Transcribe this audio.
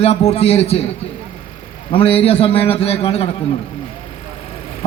എല്ലാം പൂർത്തീകരിച്ച് നമ്മൾ ഏരിയ സമ്മേളനത്തിലേക്കാണ് കടക്കുന്നത്.